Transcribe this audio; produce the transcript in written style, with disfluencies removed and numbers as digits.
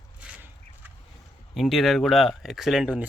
Interior కూడా excellent ఉంది.